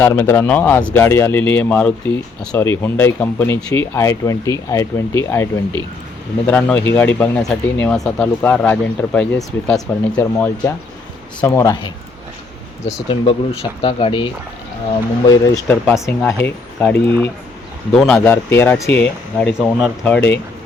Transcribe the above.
नमस्कार मित्रांनो, आज गाडी आलेली आहे मारुती, सॉरी, हुंडाई कंपनीची i20, i20, i20. मित्रांनो, ही गाडी बघण्यासाठी नेवासा तालुका, राज एंटरप्राइजेस, विकास फर्निचर मॉलच्या समोर आहे. जसं तुम्ही बघू शकता, गाडी मुंबई रजिस्टर पासिंग आहे. गाडी 2013ची आहे. गाडीचं ओनर थर्ड आहे.